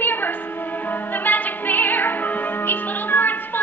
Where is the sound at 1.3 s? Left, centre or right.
Left.